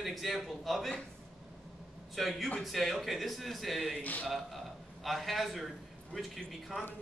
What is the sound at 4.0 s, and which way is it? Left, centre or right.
Speech, left.